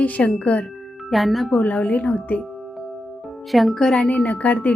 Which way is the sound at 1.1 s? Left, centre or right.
Centre.